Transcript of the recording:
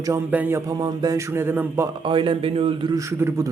Hocam ben yapamam, ben şunu edemem, ailem beni öldürür, şudur budur.